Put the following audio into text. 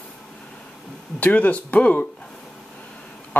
Do this boot.